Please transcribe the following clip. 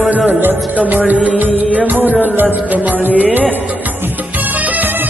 ମୋର ଲଚକମଣି, ମୋର ଲଚକମଣି।